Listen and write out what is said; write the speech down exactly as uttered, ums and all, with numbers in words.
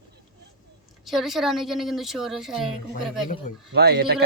সরষের অনেকজনে কিন্তু সরষে এরকম করে কয়। ভাই এটা।